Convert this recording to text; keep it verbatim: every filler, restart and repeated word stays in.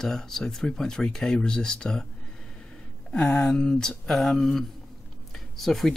So three point three K resistor. And um, so if we